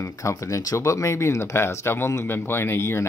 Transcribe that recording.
Confidential, but maybe in the past. I've only been playing a year and a